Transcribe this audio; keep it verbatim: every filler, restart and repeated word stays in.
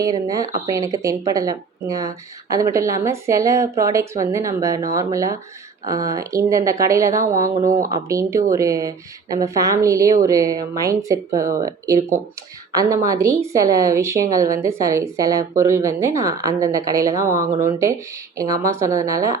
இருந்தேன். அப்போ எனக்கு தென்படலை. அது மட்டும் இல்லாமல் சில ப்ராடக்ட்ஸ் வந்து நம்ம நார்மலாக இந்தந்த கடையில் தான் வாங்கணும் அப்படின்ட்டு ஒரு நம்ம ஃபேமிலிலேயே ஒரு மைண்ட் செட் இருக்கும். அந்த மாதிரி சில விஷயங்கள் வந்து ச சில பொருள் வந்து நான் அந்தந்த கடையில் தான் வாங்கணுன்ட்டு எங்கள் அம்மா சொன்னதுனால்.